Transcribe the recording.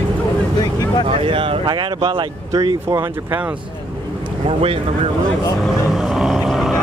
Oh, yeah. I got about like 300-400 pounds. More weight in the rear wheels.